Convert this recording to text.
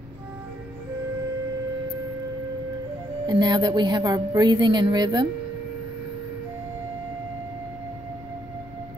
And now that we have our breathing in rhythm,